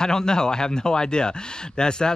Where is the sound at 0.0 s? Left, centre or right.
Left.